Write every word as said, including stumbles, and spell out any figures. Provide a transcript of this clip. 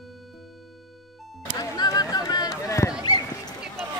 A znova Tome.